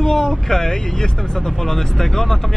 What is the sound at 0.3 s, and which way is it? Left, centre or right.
Speech, centre.